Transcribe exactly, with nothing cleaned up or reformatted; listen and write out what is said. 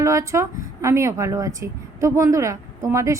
আছো, আমিও ভালো আছি। তো বন্ধুরা, তোমাদের।